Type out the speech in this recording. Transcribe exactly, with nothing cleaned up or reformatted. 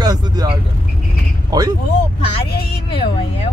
Gasta de água. Oi? Ô, pare aí, meu. Aí é